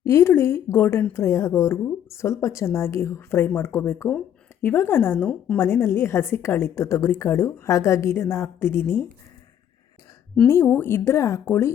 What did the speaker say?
ಈರುಳ್ಳಿ golden fry ಆಗೋವರೆಗೂ ಸ್ವಲ್ಪ ಚೆನ್ನಾಗಿ ಫ್ರೈ ಮಾಡ್ಕೋಬೇಕು. ಇವಾಗ ನಾನು ಮನೆಯಲ್ಲಿ ಹಸಿ ಕಾಳಿತ್ತು, ತೊಗರಿಕಾಳು, ಹಾಗಾಗಿ ಇದನ್ನು ಹಾಕ್ತಿದ್ದೀನಿ. ನೀವು ಇದ್ದರೆ ಹಾಕ್ಕೊಳ್ಳಿ.